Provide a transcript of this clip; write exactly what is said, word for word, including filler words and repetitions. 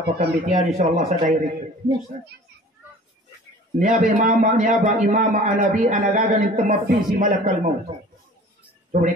Pakambitian insya Allah sa direct Musa. Niya ba imama, niya ba imama anabi anagagan temapi si malakal maut.